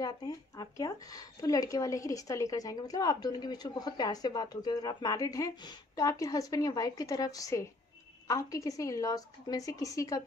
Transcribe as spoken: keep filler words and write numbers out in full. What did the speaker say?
जाते हैं आपके यहाँ तो लड़के वाले ही रिश्ता लेकर जाएंगे, मतलब आप दोनों के बीच में बहुत प्यार से बात होगी। अगर आप मैरिड हैं तो आपके हस्बैंड या वाइफ की तरफ से आपके किसी इन लॉज में से किसी का।